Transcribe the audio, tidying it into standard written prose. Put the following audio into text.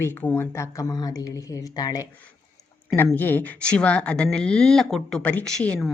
ಬೇಕು ಅಂತ ಅಕ್ಕ ಮಹಾದೇವಿ ಹೇಳ್ತಾಳೆ. ನಮಗೆ ಶಿವ ಅದನ್ನೆಲ್ಲ ಕೊಟ್ಟು ಪರೀಕ್ಷೆಯನ್ನು.